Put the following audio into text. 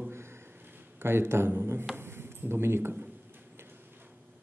Caetano, né? Dominicano.